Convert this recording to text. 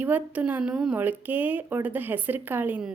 ಇವತ್ತು ನಾನು ಮೊಳಕೆ ಒಡೆದ ಹೆಸರು ಕಾಳಿಂದ.